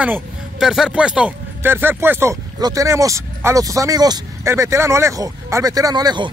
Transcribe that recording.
Tercer puesto, lo tenemos a los amigos, el veterano Alejo, al veterano Alejo.